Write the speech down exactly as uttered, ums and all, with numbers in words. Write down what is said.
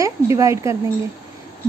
Divide कर देंगे।